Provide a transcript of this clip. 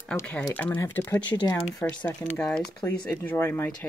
Okay, I'm going to have to put you down for a second, guys. Please enjoy my